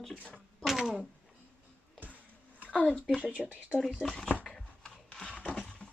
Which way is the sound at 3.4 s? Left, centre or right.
Right.